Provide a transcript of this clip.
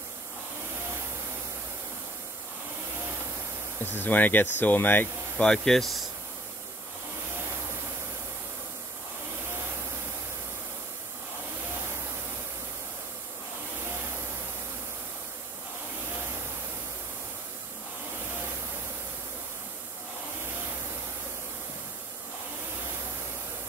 This is when it gets sore, mate. Focus.